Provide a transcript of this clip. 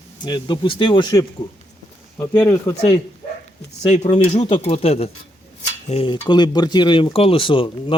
Допустив ошибку. Во-первых, цей промежуток, вот этот, коли бортируємо колесо,